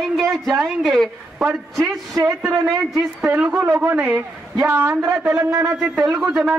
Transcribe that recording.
आएंगे जाएंगे, पर जिस क्षेत्र ने, जिस तेलुगु लोगों ने या आंध्र तेलंगानाचे तेलुगु.